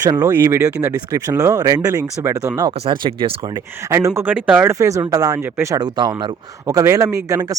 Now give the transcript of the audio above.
ఈ వీడియో కింద డిస్క్రిప్షన్లో రెండు లింక్స్ పెడుతున్నా, ఒకసారి చెక్ చేసుకోండి. అండ్ ఇంకొకటి, థర్డ్ ఫేజ్ ఉంటుందా అని చెప్పేసి అడుగుతా ఉన్నారు. ఒకవేళ మీకు కనుక